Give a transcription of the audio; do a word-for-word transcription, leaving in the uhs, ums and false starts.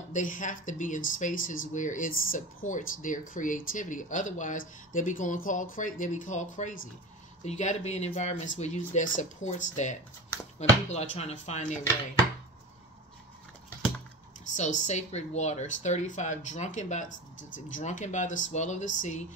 They have to be in spaces where it supports their creativity. Otherwise, they'll be going called crazy. They'll be called crazy. So you gotta be in environments where you that supports that when people are trying to find their way. So sacred waters, thirty-five, drunken by, drunken by the swell of the sea.